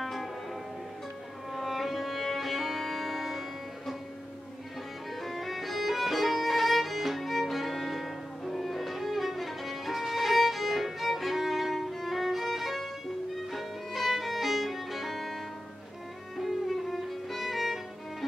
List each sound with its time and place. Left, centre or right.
0.0 s music: centre
1.5 s music: centre
5.1 s violin: centre
16.3 s music: centre